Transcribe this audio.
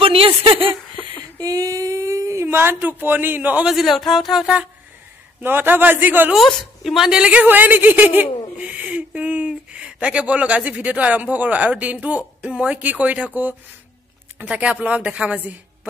টোপনি আছে। ইমান টোপনি, 9 বাজিলে, উঠা উঠা উঠা, 9টা বাজি গ'ল, উঠ, ইমান দেৰিলৈকে শুৱে নেকি? তাকে ব'লক আজি ভিডিঅ'টো আৰম্ভ কৰোঁ আৰু দিনটো মই কি কৰি থাকো তাকে আপোনালোকক দেখাম আজি।